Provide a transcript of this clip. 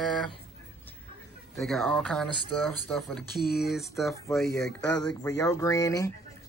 They got all kind of stuff, stuff for the kids, stuff for your granny.